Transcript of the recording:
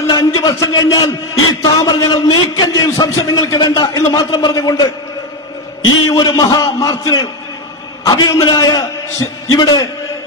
5 വർഷം കഴിഞ്ഞാൽ ഈ താമര ഞങ്ങൾ നീക്കം ചെയ്യും, സംശയം നിങ്ങൾക്ക് വേണ്ട എന്ന് മാത്രം പറഞ്ഞുകൊണ്ട് ഈ ഒരു മഹാമാർച്ചിന് അഭിനന്ദനായ ഇവിടെ.